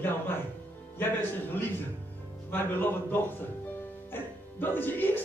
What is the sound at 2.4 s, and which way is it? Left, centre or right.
Speech, left.